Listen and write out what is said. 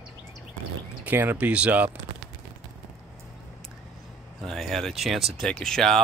Canopy's up. And I had a chance to take a shower.